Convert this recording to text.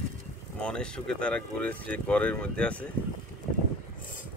মনের সুখে তারা ঘুরে যে ঘরের মধ্যে আছে।